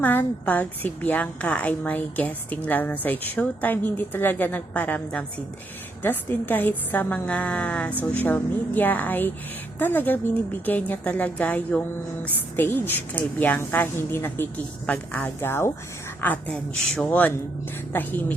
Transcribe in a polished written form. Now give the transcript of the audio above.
Man, pag si Bianca ay may guesting, lalo na sa Showtime, hindi talaga nagparamdam si Dustin kahit sa mga social media ay talagang binibigay niya talaga yung stage kay Bianca, hindi nakikipag-agaw atensyon. Tahimik.